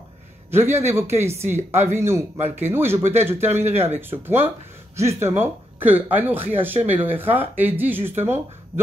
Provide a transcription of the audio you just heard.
Je viens d'évoquer ici Avinu Malkenu, et je terminerai avec ce point, justement, que Anochi Hashem Elohecha est dit justement.